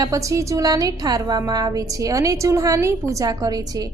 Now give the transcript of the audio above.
પછી ચૂલાને ઠારવામાં આવે છે અને ચૂલ્હાની પૂજા કરે છે.